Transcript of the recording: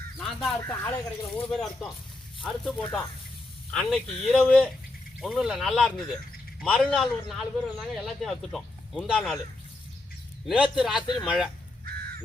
நான் தான் அறுத்தேன், ஆளே கிடைக்கல. 3 பேர் அறுத்தோம், அறுத்து போட்டோம். அன்னைக்கு இரவு ஒன்றும் இல்லை, நல்லா இருந்தது. மறுநாள் ஒரு 4 பேர் வந்தாங்க, எல்லாத்தையும் அறுத்துட்டோம். முந்தா நாள் நேற்று ராத்திரி மழை.